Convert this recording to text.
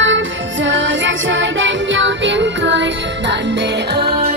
Giờ ra chơi bên nhau tiếng cười, bạn bè ơi.